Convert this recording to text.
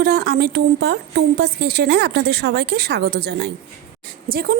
আমি টুম্পা, টুম্পাস কিচেনে আপনাদের সবাইকে স্বাগত জানাই। যে কোনো